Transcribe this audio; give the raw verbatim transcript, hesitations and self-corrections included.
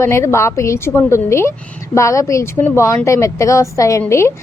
అనేది బాగా పీల్చుకుంటుంది. బాగా పీల్చుకుని బాగుంటాయి, మెత్తగా వస్తాయండి.